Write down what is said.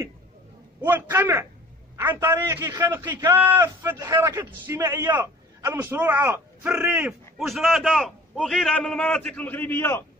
والقمع عن طريق خنق كافة الحركات الاجتماعية المشروعة في الريف وجرادة وغيرها من المناطق المغربية.